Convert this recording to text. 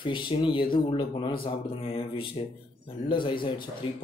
ஃபிஷ்ஷுன்னு எது உள்ளே போனாலும் சாப்பிடுதுங்க. என் ஃபிஷ்ஷு நல்ல சைஸ் ஆகிடுச்சு. 3.